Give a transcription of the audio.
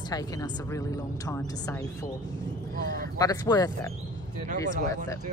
Taken us a really long time to save for, but it's worth it. It is worth it.